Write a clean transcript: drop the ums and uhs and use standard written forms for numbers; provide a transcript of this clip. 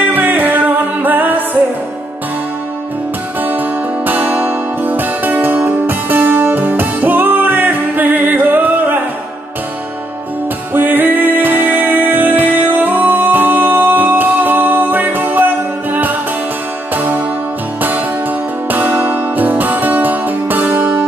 On myself. Wouldn't be alright with you. We can work it out.